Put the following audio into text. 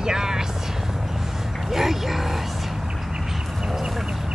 Yes. Yeah, yes.